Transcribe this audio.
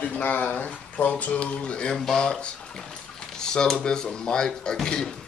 9, Pro Tools, Inbox, Syllabus, a mic, a key.